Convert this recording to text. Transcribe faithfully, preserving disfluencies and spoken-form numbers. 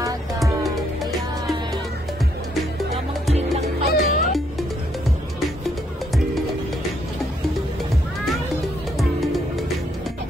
Dagat. Ayan. Tamang chill lang kami.